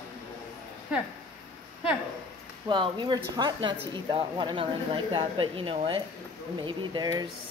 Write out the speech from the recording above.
Here. Here. Well, we were taught not to eat the watermelon like that, but you know what? Maybe there's